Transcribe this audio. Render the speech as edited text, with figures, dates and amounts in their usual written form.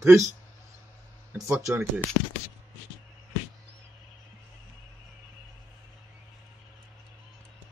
Peace. And fuck Johnny Cage.